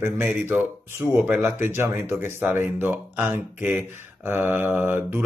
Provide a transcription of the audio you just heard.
Per merito suo, per l'atteggiamento che sta avendo anche durante.